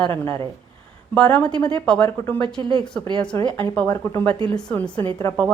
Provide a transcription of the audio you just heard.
रंगणार आहे. बारामतीमध्ये पवार कुटुंबाची लेक सुप्रिया सुळे आणि पवार कुटुंबातील सून सुनेत्रा पवार.